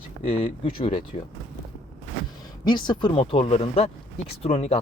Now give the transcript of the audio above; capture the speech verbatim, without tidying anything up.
e, güç üretiyor. bir sıfır motorlarında Xtronic.